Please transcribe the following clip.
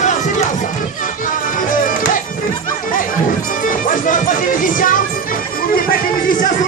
C'est bien ça. Hey, hey. Moi je me rapproche des musiciens. N'oubliez pas que les musiciens sont